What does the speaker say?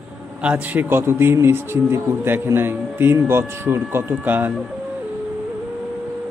আজ সে কতদিন নিশ্চিন্দিপুর দেখে নাই, 3 বৎসর কত কাল।